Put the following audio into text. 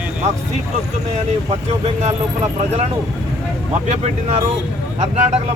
మాకు సీట్లు వస్తున్నాయని పశ్చిమ బెంగాల్ లోపల ప్రజలను మభ్యపెట్టినారు. కర్ణాటకలో.